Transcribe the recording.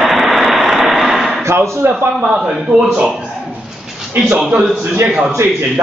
考试的方法很多种，一种就是直接考最简单。